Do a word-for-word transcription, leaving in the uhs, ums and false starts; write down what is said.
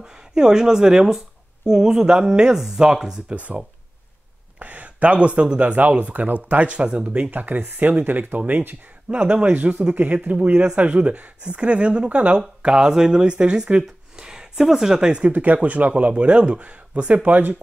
E hoje nós veremos o uso da mesóclise, pessoal. Tá gostando das aulas? O canal tá te fazendo bem? Tá crescendo intelectualmente? Nada mais justo do que retribuir essa ajuda, se inscrevendo no canal, caso ainda não esteja inscrito. Se você já está inscrito e quer continuar colaborando, você pode